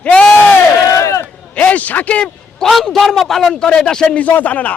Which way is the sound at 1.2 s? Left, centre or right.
Left.